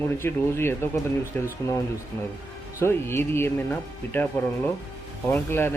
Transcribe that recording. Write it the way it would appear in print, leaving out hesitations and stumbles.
గురించి రోజు ఎంతో కొంత న్యూస్ తెలుసుకుందామని చూస్తున్నారు. సో ఏది ఏమైనా పిఠాపురంలో పవన్ కళ్యాణ్.